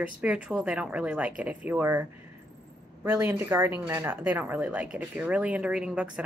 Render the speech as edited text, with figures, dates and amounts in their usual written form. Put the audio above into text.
Spiritual, they don't really like it. If you're really into gardening, they don't really like it. If you're really into reading books, they